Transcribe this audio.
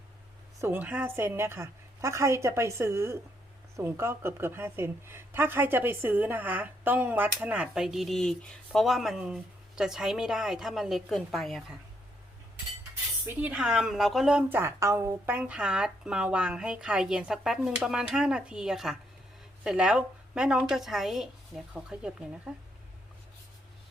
สูง 5 เซนเนี่ยค่ะ ถ้าใครจะไปซื้อ สูงก็เกือบเกือบ5 เซน ถ้าใครจะไปซื้อนะคะ ต้องวัดขนาดไปดีๆ เพราะว่ามันจะใช้ไม่ได้ถ้ามันเล็กเกินไปอะค่ะ วิธีทำเราก็เริ่มจากเอาแป้งทาร์ตมาวางให้คลายเย็นสักแป๊บหนึ่งประมาณ 5 นาทีอะค่ะ เสร็จแล้วแม่น้องจะใช้ เดี๋ยวขอขยับหน่อยนะคะ